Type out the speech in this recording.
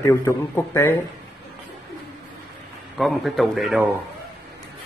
Tiêu chuẩn quốc tế. Có một cái tủ để đồ.